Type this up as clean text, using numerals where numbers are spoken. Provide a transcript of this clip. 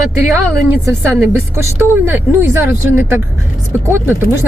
Матеріали, ні, це все не безкоштовне. Ну і зараз вже не так спекотно, то можна.